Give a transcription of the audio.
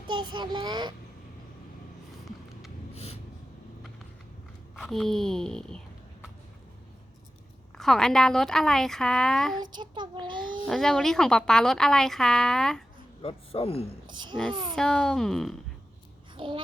จะชนะ นี่ ของอันดารสอะไรคะ รสสตรอเบอรี่ รสสตรอเบอรี่ของป๊าป๊ารสอะไรคะ รสส้ม รสส้ม